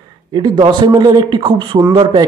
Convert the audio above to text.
এটি 10 ml এর একটি খুব সুন্দর।